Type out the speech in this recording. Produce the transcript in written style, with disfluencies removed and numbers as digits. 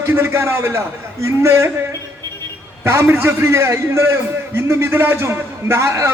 നിൽക്കാനാവില്ല. ഇന്ന് താമിർ ജിഫ്രിയെ ഇന്നലെയും ഇന്ന് മിഥിലാജും.